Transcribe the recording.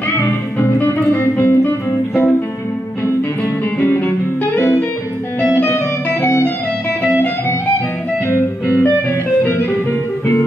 (no speech)